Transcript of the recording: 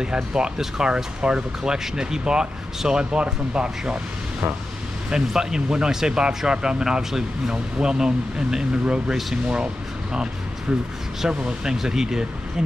Had bought this car as part of a collection that he bought, so I bought it from Bob Sharp. Huh. And when I say Bob Sharp, I mean obviously, you know, well known in the road racing world through several of the things that he did.